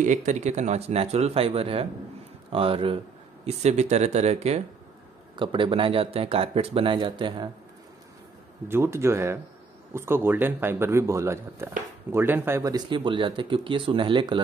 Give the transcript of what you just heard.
एक तरीके का नेचुरल फाइबर है और इससे भी तरह तरह के कपड़े बनाए जाते हैं, कारपेट्स बनाए जाते हैं। जूट जो है उसको गोल्डन फाइबर भी बोला जाता है। गोल्डन फाइबर इसलिए बोला जाता है क्योंकि ये सुनहले कलर।